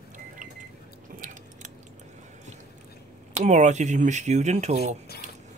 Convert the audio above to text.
I'm alright if you're a student or.